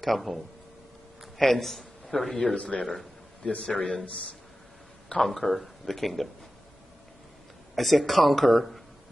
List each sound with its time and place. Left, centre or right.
0.0 s a man's voice: centre
2.5 s speech: left
2.8 s speech: centre
3.4 s speech: left
5.2 s speech: centre
7.7 s speech: centre